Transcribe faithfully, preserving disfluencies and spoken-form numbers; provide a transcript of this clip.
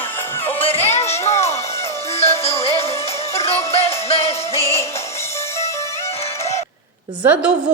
Обережно на зелений рух безмежний. Задоволення.